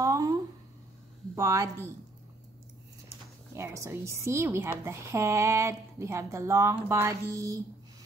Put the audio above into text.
Long body. Here, so you see we have the head, we have the long body.